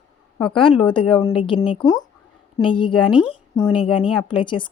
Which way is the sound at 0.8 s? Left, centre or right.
Left.